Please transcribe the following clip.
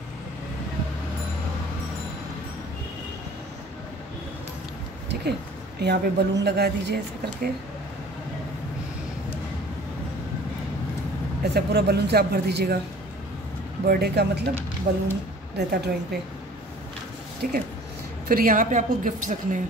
ठीक है, यहाँ पे बलून लगा दीजिए ऐसा करके, ऐसा पूरा बलून से आप भर दीजिएगा। बर्थडे का मतलब बलून रहता ड्राइंग पे। ठीक है, फिर यहाँ पे आपको गिफ्ट रखने हैं।